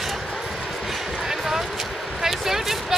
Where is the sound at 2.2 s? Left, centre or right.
Centre.